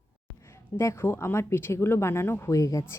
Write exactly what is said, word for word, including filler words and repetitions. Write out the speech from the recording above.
দেখো, আমার পিঠেগুলো বানানো হয়ে গেছে।